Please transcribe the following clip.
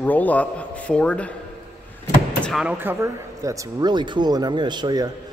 Roll up Ford tonneau cover. That's really cool, and I'm going to show you